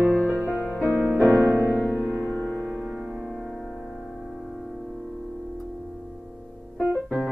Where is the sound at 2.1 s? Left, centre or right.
Centre.